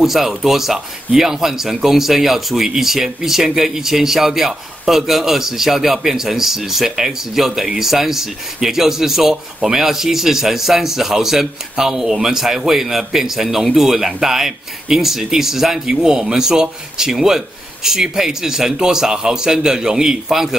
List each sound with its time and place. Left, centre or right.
0.0 s speech: centre